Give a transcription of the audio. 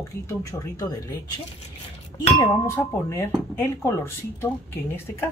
Poquito, un chorrito de leche y le vamos a poner el colorcito que en este caso.